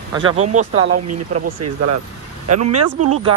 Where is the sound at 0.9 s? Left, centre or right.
Right.